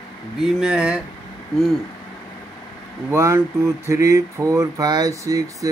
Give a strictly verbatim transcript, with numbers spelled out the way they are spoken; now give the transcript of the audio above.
B में है one two three four five six.